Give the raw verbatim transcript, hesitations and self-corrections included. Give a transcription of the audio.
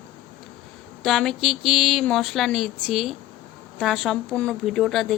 তো আমি কি কি মশলা নিচ্ছি তা সম্পূর্ণ ভিডিওটা।